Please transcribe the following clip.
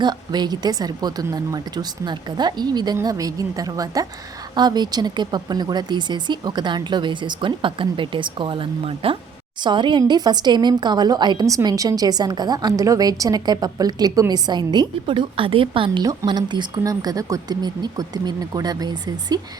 వేగితే సరిపోతుందన్నమాట. చూస్తున్నారు కదా, ఈ విధంగా వేగిన తర్వాత ఆ వేరుశనక్కాయ పప్పుల్ని కూడా తీసేసి ఒక దాంట్లో వేసేసుకొని పక్కన పెట్టేసుకోవాలన్నమాట. సారీ అండి, ఫస్ట్ ఏమేం కావాలో ఐటమ్స్ మెన్షన్ చేశాను కదా, అందులో వేరుశనక్కాయ పప్పులు క్లిప్ మిస్ అయింది. ఇప్పుడు అదే పాన్లో మనం తీసుకున్నాం కదా కొత్తిమీరని కూడా వేసేసి.